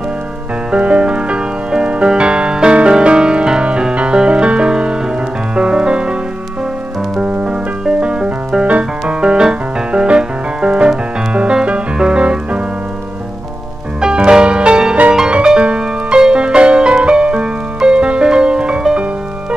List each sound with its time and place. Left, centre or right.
0.7 s music: right
7.4 s music: centre
14.0 s music: centre